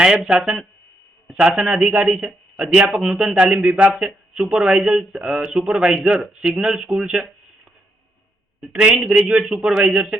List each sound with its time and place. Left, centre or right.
0.0 s speech: centre
8.7 s speech: right
9.0 s speech: centre